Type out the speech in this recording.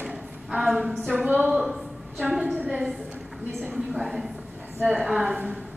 So we'll jump into this. Lisa, can you go ahead? The